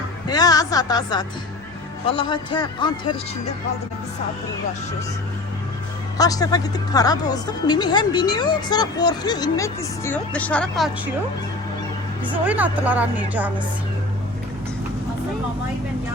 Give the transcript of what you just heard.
Ya Azat Azat. Vallahi kan ter içinde kaldım. Bir saattir uğraşıyoruz. Kaç defa gittik, para bozduk. Mimi hem biniyor, sonra korkuyor, inmek istiyor. Dışarı kaçıyor. Bizi oyun attılar anlayacağınız. Aslında mamayı ben.